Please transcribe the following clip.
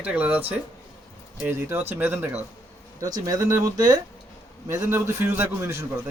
একটা কালার আছে, এই যে এটা হচ্ছে ম্যাজেন্টা কালার। এটা হচ্ছে ম্যাজেন্টার মধ্যে ফিরোজা কম্বিনেশন করা।